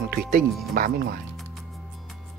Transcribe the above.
Thủy tinh bám bên ngoài.